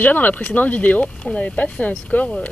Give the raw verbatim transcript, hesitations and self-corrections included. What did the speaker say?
Déjà dans la précédente vidéo, on n'avait pas fait un score.